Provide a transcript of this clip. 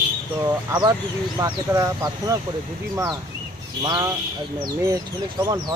তো আবার যদি মাকে তারা প্রার্থনা করে, যদি মা মেয়ে ছেলে সমান হয়।